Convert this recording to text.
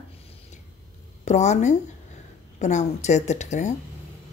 Prawn இப்போ நான் சேர்த்துட்டுக்கிறேன்.